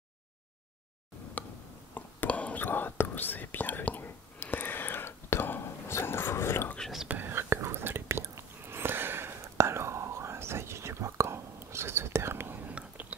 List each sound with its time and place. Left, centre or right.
1.4 s a sound: left
2.0 s whispering: left
7.1 s whispering: right